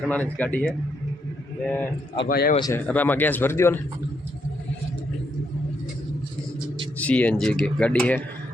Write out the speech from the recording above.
નાની જ ગાડી છે. ને આ ભાઈ આવ્યો છે. હવે આમાં ગેસ ભરી દો ને. સીએનજી ગાડી છે.